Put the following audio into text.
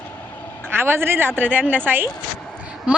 आवाज नाही जात रे त्यांना साई.